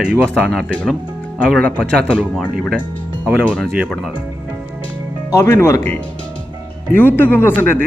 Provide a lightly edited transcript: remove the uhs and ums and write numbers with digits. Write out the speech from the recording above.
യുവ സ്ഥാനാർത്ഥികളും അവരുടെ പശ്ചാത്തലവുമാണ് ഇവിടെ അവലോകനം ചെയ്യപ്പെടുന്നത്. അബിൻ വർക്കി യൂത്ത് കോൺഗ്രസിന്റെ.